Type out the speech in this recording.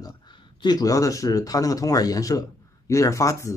最主要的是它那个铜管颜色有点发紫。